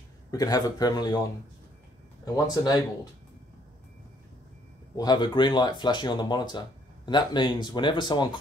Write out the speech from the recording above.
We can have it permanently on. And once enabled, we'll have a green light flashing on the monitor. And that means whenever someone